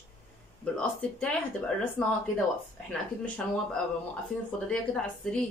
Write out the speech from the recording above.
بالقص بتاعي هتبقى الرسمة كده واقفة. إحنا أكيد مش هنبقى موقفين الخداديه كده على السرير.